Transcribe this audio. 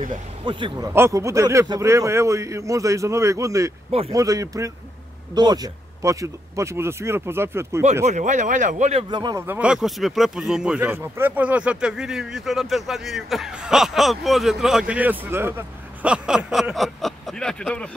Budi siguran. Ako bude lijepo vrijeme, evo i možda i za nove godine, možda i doći. Pa ćemo zasvirat, pa zapjevat koju pjesmu. Može, valja, volio bi da malo. Kako si me prepoznao, moj Žarko? Prepoznao sam te, vidim, isto da te sad vidim. Bože dragi, jesi, da. Inače, dobro.